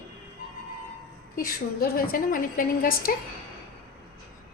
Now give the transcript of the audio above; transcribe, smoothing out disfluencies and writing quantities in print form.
কি সুন্দর হয়েছে না মানি প্ল্যান্টিং গাছটা।